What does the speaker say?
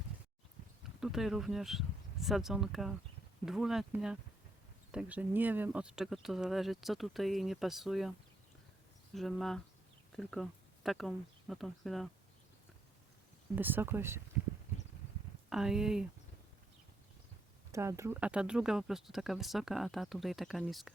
Tutaj również sadzonka dwuletnia, także nie wiem, od czego to zależy, co tutaj jej nie pasuje, że ma tylko taką na tą chwilę wysokość, a ta druga po prostu taka wysoka, a ta tutaj taka niska.